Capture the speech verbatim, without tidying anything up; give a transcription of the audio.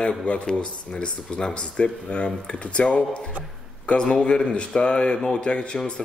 Когато, нали, се запознахме с теб. А, като цяло каза много верни неща и едно от тях е, че имаме.